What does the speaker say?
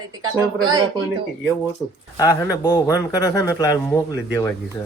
Surprise રાખવાની હતી એવું હતું. આ હે ને બહુ ભાન કરે છે ને એટલે આ મોકલી દેવાની છે.